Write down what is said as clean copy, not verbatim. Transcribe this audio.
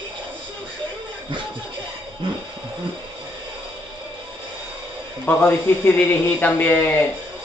Un poco difícil dirigir también.